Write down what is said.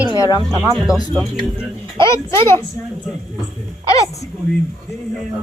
Bilmiyorum, tamam mı dostum? Evet, böyle. Evet.